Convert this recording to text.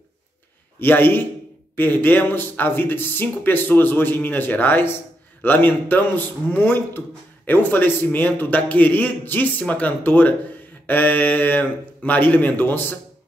E aí, perdemos a vida de 5 pessoas hoje em Minas Gerais. Lamentamos muito o falecimento da queridíssima cantora Marília Mendonça.